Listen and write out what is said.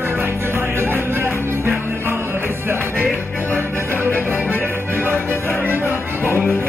Down in Monte Vista, if you want to go, if you want to.